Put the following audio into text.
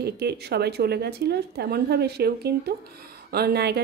ঢেকে সবাই চলে গেছিলো, তেমনভাবে সেও কিন্তু নায়িকা।